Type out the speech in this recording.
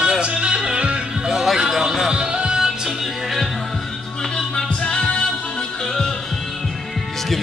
There. They don't like it down there. Just give.